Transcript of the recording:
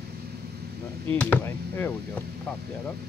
But anyway, there we go. Pop that up.